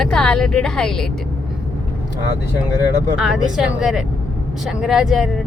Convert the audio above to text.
കാലടിയുടെ highlight. ആദിശങ്കരയുടെ. Adi Shankaran, ശങ്കരാചാര്യരുടെ.